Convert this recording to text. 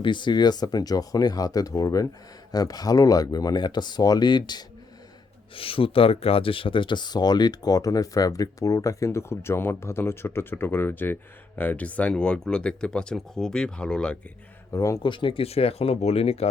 Be serious, আপনি যখনই হাতে ধরবেন, হ্যাঁ, ভালো লাগবে। মানে একটা সলিড সুতার কাজের সাথে একটা সলিড কটনের ফ্যাব্রিক, পুরোটা কিন্তু খুব জমাট বাঁধানো ছোট ছোট করে যে ডিজাইন ওয়ার্কগুলো দেখতে পাচ্ছেন, খুবই ভালো লাগে। রংকশ নিয়ে কিছু এখনও বলিনি।